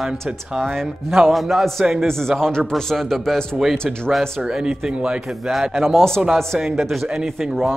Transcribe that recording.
To time. Now, I'm not saying this is 100% the best way to dress or anything like that, and I'm also not saying that there's anything wrong